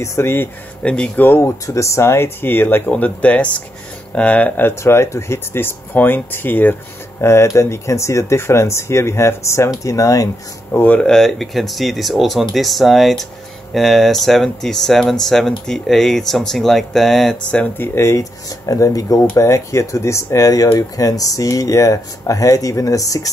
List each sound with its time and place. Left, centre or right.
0.0 s speech: left
0.8 s speech: left
1.1 s speech: left
1.7 s speech: left
3.0 s speech: left
4.6 s speech: left
7.2 s speech: left
10.7 s speech: left
11.0 s speech: centre
17.4 s speech: left
17.9 s speech: left
18.8 s speech: left
21.5 s speech: left